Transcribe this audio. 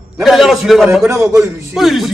E ya sule ka ko na ko Russie. Ko Russie.